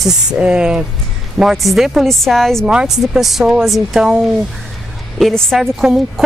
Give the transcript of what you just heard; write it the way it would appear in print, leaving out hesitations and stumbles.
Mortes de policiais, mortes de pessoas, então ele serve como um